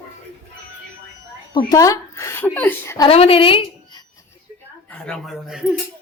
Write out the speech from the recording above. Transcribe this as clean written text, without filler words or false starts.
ಪಪ್ಪ, ಆರಾಮದೇರಿ? ಆರಾಮ.